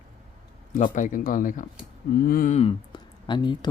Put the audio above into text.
เราไปกันก่อนเลยครับ อันนี้